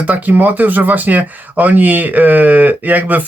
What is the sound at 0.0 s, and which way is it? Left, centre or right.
Speech, right.